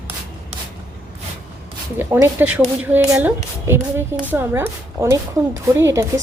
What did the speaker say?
অনেকটা সবুজ হয়ে গেল। এইভাবে কিন্তু আমরা অনেকক্ষণ ধরে এটাকে।